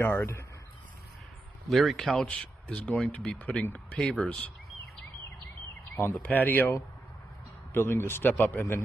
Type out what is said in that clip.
Yard. Larry Kowch is going to be putting pavers on the patio, building the step up, and then